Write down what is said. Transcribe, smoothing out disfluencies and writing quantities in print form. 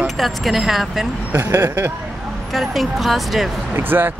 That's going to happen. Got to think positive. Exactly.